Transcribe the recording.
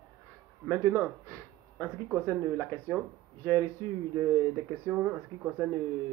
Maintenant, en ce qui concerne la question, j'ai reçu des questions en ce qui concerne.